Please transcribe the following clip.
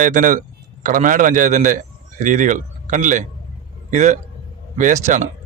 കടമ്പനാട് പഞ്ചായത്തിന്റെ രീതികൾ കണ്ടില്ലേ? ഇത് വേസ്റ്റാണ്.